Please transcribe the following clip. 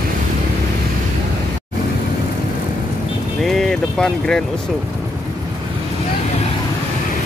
Ini depan Grand Usu.